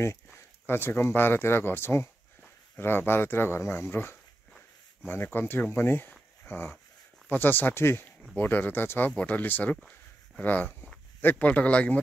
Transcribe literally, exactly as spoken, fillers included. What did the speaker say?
कमसेकम बाह्र तेह्र घर छौँ र बाह्र तेह्र घरमा हाम्रो भने कम्तीकम पनि पचास साठी भोटहरू त छ, भोटर लिस्टहरू। र एकपल्टको लागि मात्रै।